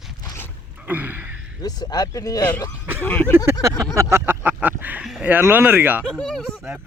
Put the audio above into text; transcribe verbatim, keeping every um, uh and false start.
Wish happy new year. ಯಾರು ಲೋನರಿಗ?